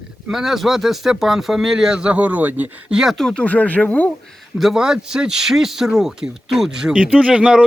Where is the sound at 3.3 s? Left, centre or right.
Left.